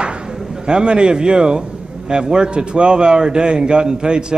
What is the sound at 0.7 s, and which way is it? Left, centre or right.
A man's voice, right.